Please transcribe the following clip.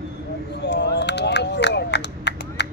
Last shot.